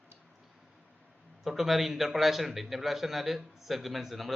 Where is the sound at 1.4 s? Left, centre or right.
Centre.